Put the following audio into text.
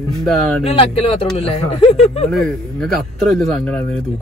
എന്താണ്? നക്കല് മാത്രമേ ഉള്ളൂ. നിങ്ങക്ക് അത്ര വലിയ സങ്കടമാണ്.